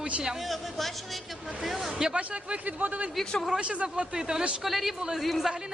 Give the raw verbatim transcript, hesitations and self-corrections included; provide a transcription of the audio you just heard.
Учням. Ви, ви бачили, як я платила? Я бачила, як ви їх відводили в бік, щоб гроші заплатити. Вони ж школярі були, їм взагалі.